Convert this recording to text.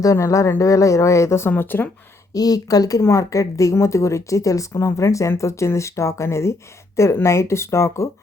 నెల 2025 సంవత్సరం ఈ కలికిరి మార్కెట్ దిగుమతి గురించి తెలుసుకున్నాం ఫ్రెండ్స్. ఎంత వచ్చింది స్టాక్ అనేది, నైట్ స్టాకు.